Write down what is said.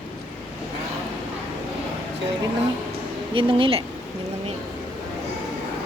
เชิญ ยืนตรงนี้ ยืนตรงนี้แหละ ยืนตรงนี้